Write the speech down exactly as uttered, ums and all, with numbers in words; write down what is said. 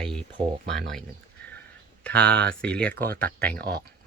โผล่ออกมาหน่อยหนึ่ง ถ้าซีเรียสก็ตัดแต่งออก